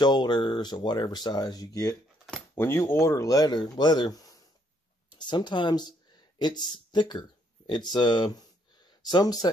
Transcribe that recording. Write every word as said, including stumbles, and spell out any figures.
Shoulders or whatever size you get. When you order leather, leather, sometimes it's thicker. It's uh, some